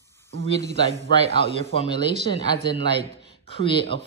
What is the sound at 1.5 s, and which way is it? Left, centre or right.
Speech, centre.